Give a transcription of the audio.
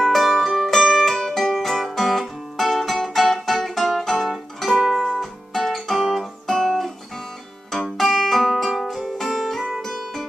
(no speech)